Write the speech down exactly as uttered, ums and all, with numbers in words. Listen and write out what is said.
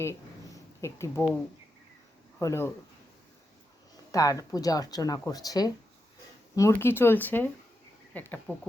একটি বউ হলো তার পূজা অর্চনা করছে। মুরগি চলছে একটা পুকুর।